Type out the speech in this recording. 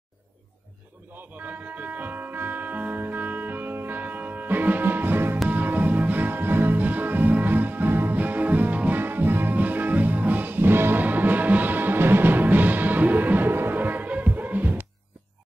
(no speech)